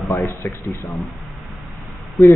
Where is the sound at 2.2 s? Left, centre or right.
Centre.